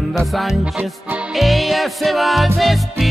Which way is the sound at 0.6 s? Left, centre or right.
Centre.